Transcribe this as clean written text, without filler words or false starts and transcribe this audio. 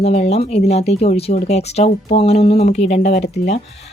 വെള്ളം ഇതിനകത്തേക്ക് ഒഴിച്ചു കൊടുക്കുക. എക്സ്ട്രാ ഉപ്പോ അങ്ങനെ ഒന്നും നമുക്ക് ഇടേണ്ട വരത്തില്ല.